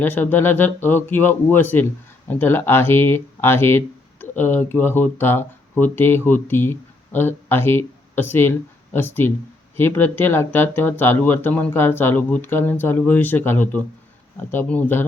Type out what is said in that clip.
शब्दाला जर अ किंवा उ असेल आणि त्याला आहे, आहेत किंवा होता, होते, होती, आहे, असेल, असतील हे प्रत्यय लागतात, तेव्हा चालू वर्तमानकाळ, चालू भूतकाळ आणि चालू भविष्यकाळ होतो. आता आपण उदाहरण.